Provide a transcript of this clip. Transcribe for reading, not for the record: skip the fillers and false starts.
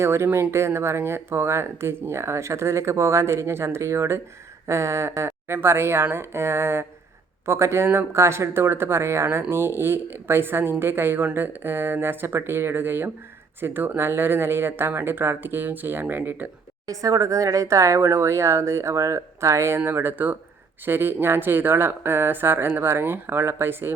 ഒരു മിനിറ്റ് എന്ന് പറഞ്ഞ് പോകാൻ തിരിഞ്ഞ, ക്ഷേത്രത്തിലേക്ക് പോകാൻ തിരിഞ്ഞ ചന്ദ്രികയോട് പറയുകയാണ്, പോക്കറ്റിൽ നിന്നും കാശെടുത്ത് കൊടുത്ത് പറയുകയാണ്, നീ ഈ പൈസ നിന്റെ കൈ കൊണ്ട് നേർച്ചപ്പെട്ടിയിലിടുകയും സിദ്ധു നല്ലൊരു നിലയിലെത്താൻ വേണ്ടി പ്രാർത്ഥിക്കുകയും ചെയ്യാൻ വേണ്ടിയിട്ട്. പൈസ കൊടുക്കുന്നതിനിടയിൽ താഴെ വീണുപോയി. അത് അവൾ താഴെ നിന്നും എടുത്തു. ശരി, ഞാൻ ചെയ്തോളാം സാർ എന്ന് പറഞ്ഞ് അവളുടെ പൈസയും.